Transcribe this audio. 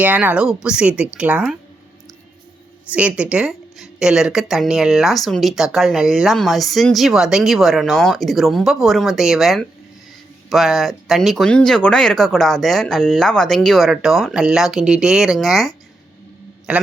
தேவையான அளவு உப்பு சேர்த்துக்கலாம். சேர்த்துட்டு இதில் இருக்க தண்ணியெல்லாம் சுண்டி தக்காளி நல்லா மசிஞ்சு வதங்கி வரணும். இதுக்கு ரொம்ப பொறுமை தேவை. இப்போ தண்ணி கொஞ்சம் கூட இருக்கக்கூடாது. நல்லா வதங்கி வரட்டும். நல்லா கிண்டிகிட்டே இருங்க. நல்லா.